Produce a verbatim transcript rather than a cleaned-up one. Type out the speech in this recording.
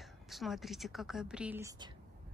Посмотрите, какая прелесть.